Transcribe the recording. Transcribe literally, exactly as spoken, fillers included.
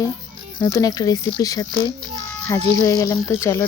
নতুন একটা রেসিপির সাথে হাজির হয়ে গেলাম। তো চলো।